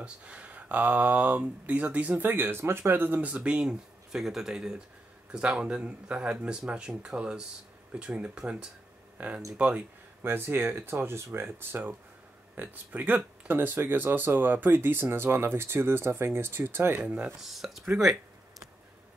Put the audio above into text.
These are decent figures, much better than the Mr. Bean figure that they did, because that one didn't, that had mismatching colors between the print and the body, whereas here it's all just red, so it's pretty good. And this figure is also pretty decent as well. Nothing's too loose, nothing is too tight, and that's pretty great.